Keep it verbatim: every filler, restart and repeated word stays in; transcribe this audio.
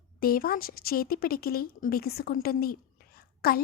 దేవాంశ్ చేతి పిడికిలి బిగుసుకుంటుంది. కళ్ళు.